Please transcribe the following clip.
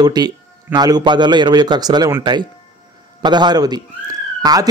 1, 4 పాదాల్లో 21 అక్షరాలే ఉంటాయి. 16వది, ఆతి.